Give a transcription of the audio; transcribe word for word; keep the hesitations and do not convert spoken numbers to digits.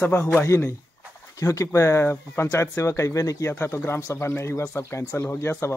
सभा हुआ ही नहीं, क्योंकि पंचायत सेवक अबे नहीं किया था, तो ग्राम सभा नहीं हुआ, सब कैंसिल हो गया, सब।